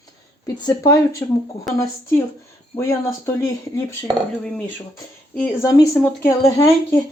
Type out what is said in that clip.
Підсипаючи муку на стіл, бо я на столі ліпше люблю вимішувати. І замісимо таке легеньке.